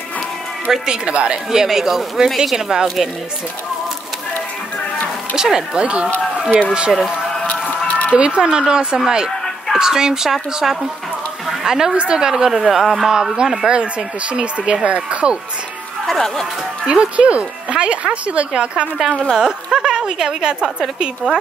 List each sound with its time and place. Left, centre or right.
0.7 s a woman's voice: centre
1.0 s speech: right
1.5 s a woman's voice: centre
5.3 s a woman's voice: centre
7.9 s a sound: left
8.2 s a woman's voice: centre
13.7 s speech: right
16.1 s speech: centre
16.8 s a woman's voice: centre